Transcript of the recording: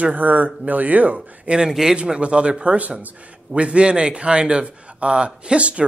Or her milieu, in engagement with other persons, within a kind of history.